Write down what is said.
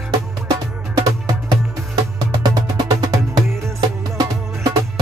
Been waiting so long.